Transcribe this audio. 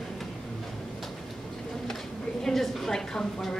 You can just like come forward.